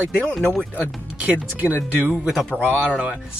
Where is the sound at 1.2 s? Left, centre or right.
Right.